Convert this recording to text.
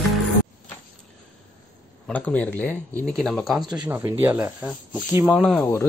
வணக்கம் நேயர்களே, இன்றைக்கி நம்ம கான்ஸ்டியூஷன் ஆஃப் இந்தியாவில் முக்கியமான ஒரு